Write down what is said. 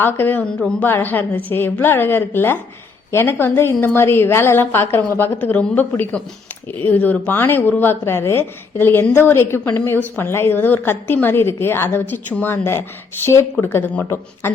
பார்க்கவே வந்து ரொம்ப அழகாக இருந்துச்சு. எவ்வளோ அழகாக இருக்குல்ல. எனக்கு வந்து இந்த மாதிரி வேலையெல்லாம் பார்க்குறவங்கள பார்க்கறதுக்கு ரொம்ப பிடிக்கும். இது ஒரு பானை உருவாக்குறாரு. இதில் எந்த ஒரு எக்யூப்மெண்ட்டுமே யூஸ் பண்ணல. இது வந்து ஒரு கத்தி மாதிரி இருக்குது. அதை வச்சு சும்மா அந்த ஷேப் கொடுக்கறதுக்கு மட்டும். அந்த